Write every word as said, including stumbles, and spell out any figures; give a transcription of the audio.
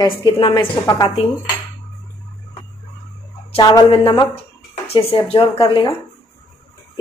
कितना मैं इसको पकाती हूँ। चावल में नमक अच्छे से एब्जॉर्ब कर लेगा।